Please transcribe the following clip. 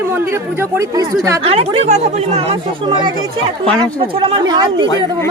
মন্দিরে পুজো করি, ত্রিশূল জাগ্রত করি। কথা বলি মা, আমার শ্বশুর মারা গেছে, এখন 1 বছর আমার আমি হাত দিয়ে ছেড়ে দেবো।